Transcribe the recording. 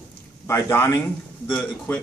By donning the equipment.